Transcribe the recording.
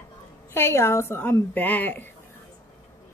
Hey y'all, so I'm back.